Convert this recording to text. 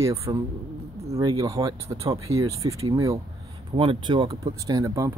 From the regular height to the top here is 50 mil. If I wanted to, I could put the standard bumper.